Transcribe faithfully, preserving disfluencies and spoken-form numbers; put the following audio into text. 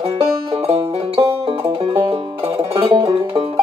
(no speech)